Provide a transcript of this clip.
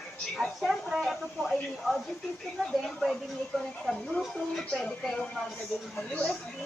At syempre, ito po ay may audio system na din. Pwede nyo i-connect sa Bluetooth, pwede kayong maglagay ng USB.